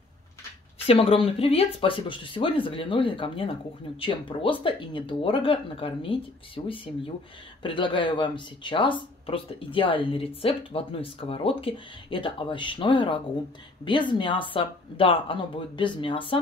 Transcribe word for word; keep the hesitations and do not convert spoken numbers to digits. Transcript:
Всем огромный привет! Спасибо, что сегодня заглянули ко мне на кухню. Чем просто и недорого накормить всю семью. Предлагаю вам сейчас просто идеальный рецепт в одной сковородке. Это овощное рагу. Без мяса. Да, оно будет без мяса.